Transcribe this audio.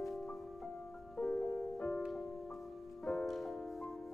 (no speech)